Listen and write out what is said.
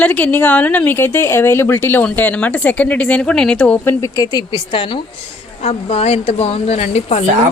కలర్కి ఎన్ని కావాలన్నా మీకైతే అవైలబిలిటీలో ఉంటాయి అనమాట. సెకండ్ డిజైన్ కూడా నేనైతే ఓపెన్ పిక్ అయితే ఇప్పిస్తాను. అబ్బా, ఎంత బాగుందోనండి పళ్ళు.